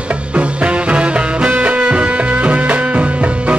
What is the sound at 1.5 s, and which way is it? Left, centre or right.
Music, right.